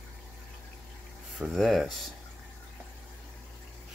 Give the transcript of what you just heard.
For this.